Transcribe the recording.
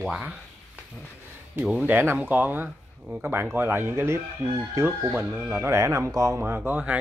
Quả. Ví dụ nó đẻ 5 con á, các bạn coi lại những cái clip trước của mình là nó đẻ 5 con mà có hai.